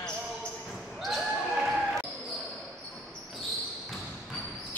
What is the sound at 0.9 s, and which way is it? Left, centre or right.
Basketball bounce, centre.